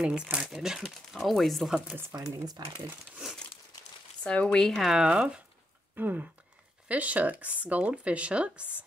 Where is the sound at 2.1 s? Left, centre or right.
Right.